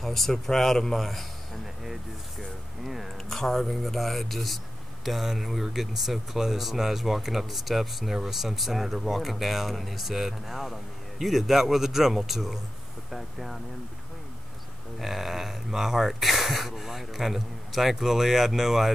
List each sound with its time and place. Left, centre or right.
0.0 s speech: centre
2.8 s speech: centre
15.0 s speech: centre